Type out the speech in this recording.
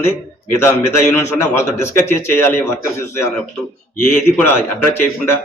మిగతా మిగతా యూనియన్స్ ఉన్నాయి, వాళ్ళతో డిస్కస్ చేసి చేయాలి. వర్కర్స్ అన్నప్పుడు ఏది కూడా అడ్రస్ చేయకుండా.